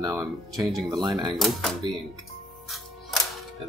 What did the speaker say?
Now I'm changing the line angle from being in